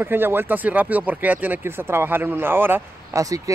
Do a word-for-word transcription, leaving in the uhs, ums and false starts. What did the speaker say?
Pequeña vuelta así rápido porque ella tiene que irse a trabajar en una hora, así que.